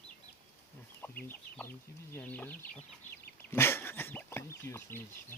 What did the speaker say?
Yok, pirinci biz yemiyoruz. Bak. Pirinç yiyorsunuz işte.